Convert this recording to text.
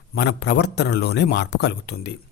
మన ప్రవర్తనలోనే మార్పు కలుగుతుంది.